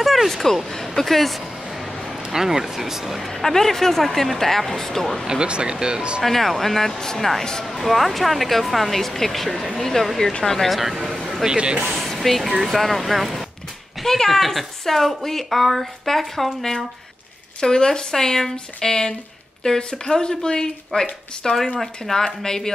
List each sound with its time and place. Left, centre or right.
0.0 s speech: centre
2.3 s speech: centre
3.3 s speech: centre
5.2 s speech: right
6.2 s speech: centre
7.6 s a woman's voice: centre
10.8 s speech: centre
11.4 s speech: right
12.0 s a woman's voice: centre
17.6 s speech: centre